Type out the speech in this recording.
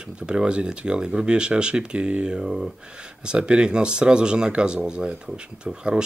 Привозили эти голы. Грубейшие ошибки, и соперник нас сразу же наказывал за это. В общем-то, хороший.